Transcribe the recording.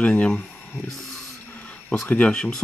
С восходящим.